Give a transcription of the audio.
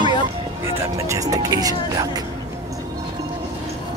It's a majestic Asian duck.